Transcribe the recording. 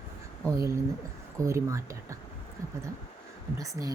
ഓയിലിൽ നിന്ന് കോരി മാറ്റാം കേട്ടോ. അപ്പോൾ അതാ നമ്മുടെ സ്നാക്സ്.